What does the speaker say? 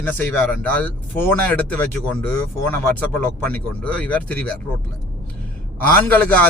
என்ன செய்வார் என்றால், ஃபோனை எடுத்து வச்சுக்கொண்டு ஃபோனை வாட்ஸ்அப்பை லாக் பண்ணிக்கொண்டு இவர் திரிவார் ரோட்டில். ஆண்களுக்கு.